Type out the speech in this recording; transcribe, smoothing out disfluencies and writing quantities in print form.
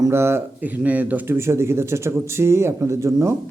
আমরা এখানে 10টি বিষয় দেখিয়ে দেওয়ার চেষ্টা করছি আপনাদের জন্য।